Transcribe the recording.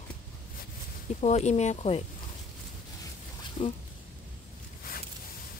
อีพ่ออีแม่ข่อย